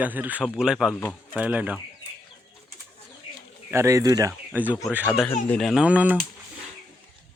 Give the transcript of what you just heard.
গাছের সবগুলাই পাকবো, পাইলে দাও। আর এই দুইটা, ওই যে উপরে সাদা সাদা দুইটা, নাও নাও নাও।